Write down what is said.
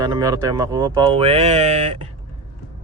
Sana meron tayong makuha pa uwi.